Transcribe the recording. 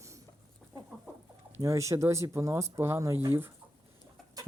У нього ще досі понос, погано їв.